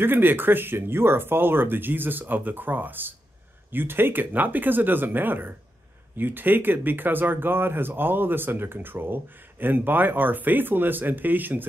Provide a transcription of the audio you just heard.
You're going to be a Christian. You are a follower of the Jesus of the cross. You take it, not because it doesn't matter. You take it because our God has all of this under control, and by our faithfulness and patience